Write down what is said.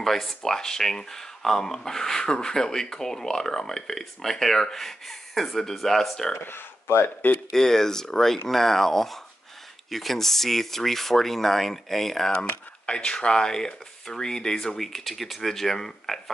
By splashing really cold water on my face. My hair is a disaster, but it is right now, you can see 3:49 a.m. I try 3 days a week to get to the gym at